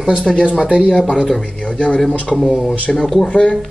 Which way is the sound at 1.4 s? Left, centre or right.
Left.